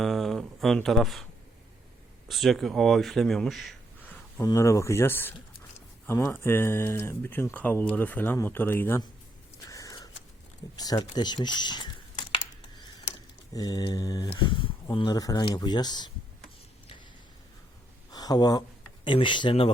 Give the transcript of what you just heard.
Ön taraf sıcak hava üflemiyormuş. Onlara bakacağız. Ama bütün kabloları falan motora giden sertleşmiş. Onları falan yapacağız. Hava emişlerine bak.